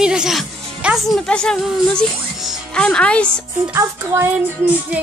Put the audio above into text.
Wieder da. Erstens mit besserer Musik, einem Eis und aufgeräumten.